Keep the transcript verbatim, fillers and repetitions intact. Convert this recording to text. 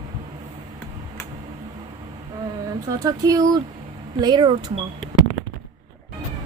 Um, so I'll talk to you later or tomorrow.